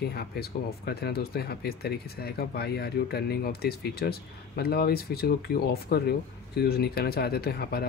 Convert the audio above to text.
यहाँ पे इसको ऑफ कर देना दोस्तों। यहाँ पे इस तरीके से आएगा why are you turning off this features, मतलब आप इस फीचर को क्यों ऑफ कर रहे हो, क्यों यूज़ नहीं करना चाहते, तो यहाँ पर।